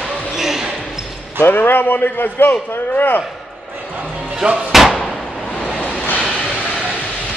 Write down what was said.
Turn it around, Monique. Let's go. Turn it around. Jump.